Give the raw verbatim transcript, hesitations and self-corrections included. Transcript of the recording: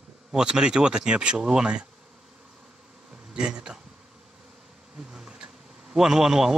Вот, смотрите, вот от нее пчелы, вон они. Где они там? Видно будет. Вон, вон, вон.